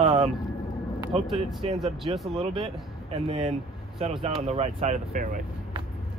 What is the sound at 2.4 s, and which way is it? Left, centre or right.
Speech, centre.